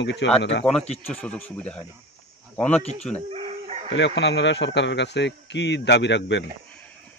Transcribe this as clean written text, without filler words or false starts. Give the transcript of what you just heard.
আর কিছু আপনারা কোনো কিচ্ছু সুযোগ সুবিধা হয়নি, কোনো কিচ্ছু নাই। তাহলে এখন আপনারা সরকারের কাছে কি দাবি রাখবেন?